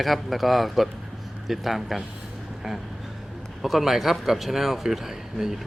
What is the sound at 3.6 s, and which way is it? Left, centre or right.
Speech, centre.